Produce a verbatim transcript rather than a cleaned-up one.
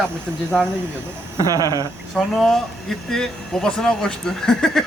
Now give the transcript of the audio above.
Yapmıştım, cezaevine giriyordum. Sonra o gitti babasına koştu.